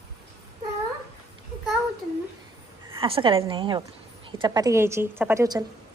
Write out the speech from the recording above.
असं करायचं नाही. हे बघ, ही चपाती घ्यायची, चपाती उचल.